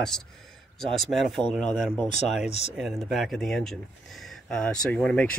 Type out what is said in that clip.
Exhaust manifold and all that on both sides and in the back of the engine. So you want to make sure.